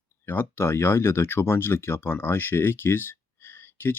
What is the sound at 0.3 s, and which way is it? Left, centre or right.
Speech, left.